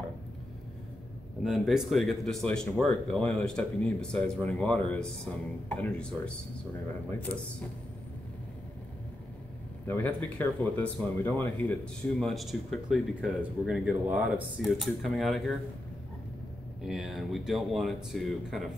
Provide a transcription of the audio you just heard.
And then basically to get the distillation to work, the only other step you need besides running water is some energy source. So we're going to go ahead and light this. Now we have to be careful with this one. We don't want to heat it too much too quickly because we're going to get a lot of CO2 coming out of here, and we don't want it to kind of